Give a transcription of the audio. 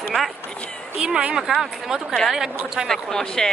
זה מה? אמא, אמא, כמה מצלמות הוא קנה לי רק בחודשיים האחרונים. זה כמו.